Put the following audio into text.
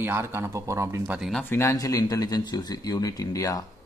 யாருக்கு அனுப்ப போகிறோம் அப்படின்னு பார்த்தீங்கன்னா, financial intelligence unit India.